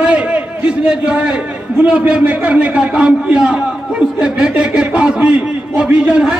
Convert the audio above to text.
है जिसने जो है मुनाफे में करने का काम किया, तो उसके बेटे के पास भी वो विजन है।